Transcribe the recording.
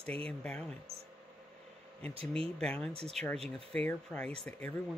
Stay in balance. And to me, balance is charging a fair price that everyone